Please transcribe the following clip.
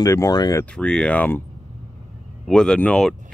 Monday morning at 3 a.m. with a note.